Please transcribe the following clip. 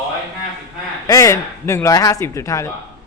155 เอ้ย150.5